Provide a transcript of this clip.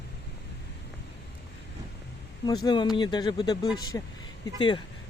Можливо, мені навіть буде ближче йти.